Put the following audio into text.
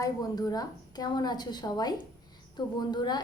High বন্ধুরা, কেমন আছো সবাই? তো বন্ধুরা,